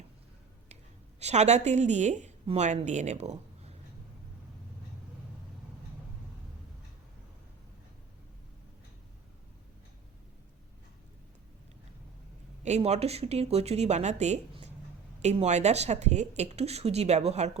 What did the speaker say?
সাদা তেল দিয়ে ময়ান দিয়ে নেব। এই মটরশুঁটির কচুরি বানাতে এই ময়দার সাথে একটু সুজি ব্যবহার।